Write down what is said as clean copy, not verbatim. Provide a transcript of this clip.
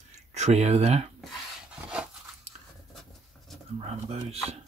Trio there. The Rambos.